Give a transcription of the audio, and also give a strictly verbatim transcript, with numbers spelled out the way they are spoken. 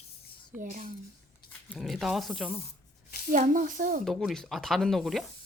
얘랑 얘 나왔었잖아. 얘 안 나왔어요. 너구리 있어. 아, 다른 너구리야?